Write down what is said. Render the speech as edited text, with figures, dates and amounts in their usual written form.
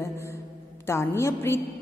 Tania Preet.